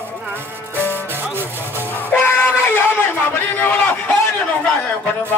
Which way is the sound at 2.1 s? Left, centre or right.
Left.